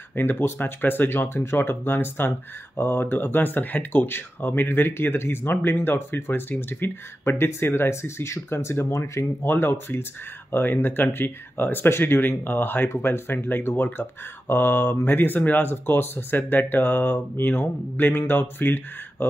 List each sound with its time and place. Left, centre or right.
0.1 s speech: left
9.5 s speech: left